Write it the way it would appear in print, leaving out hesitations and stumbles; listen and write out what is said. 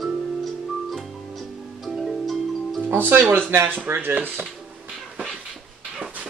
I'll tell you what his Nash Bridge is.